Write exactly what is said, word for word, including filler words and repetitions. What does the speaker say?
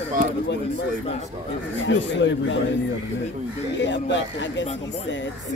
Five is when slavery started. Still slavery by any other name. Yeah, but I guess he said.